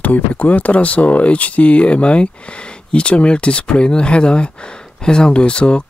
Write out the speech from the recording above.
도입했고요. 따라서 HDMI 2.1 디스플레이는 해당 해상도에서